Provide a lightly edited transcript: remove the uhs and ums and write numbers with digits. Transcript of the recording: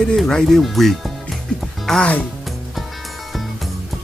Right away. Aye.